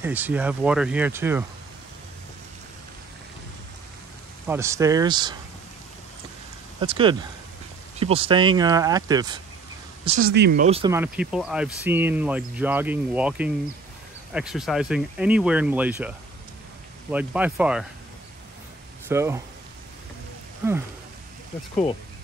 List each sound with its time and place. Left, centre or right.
0.0 s speech: centre
4.5 s speech: centre
6.8 s speech: centre
10.0 s speech: right; by 16.1 s centre
17.1 s speech: centre
19.0 s speech: centre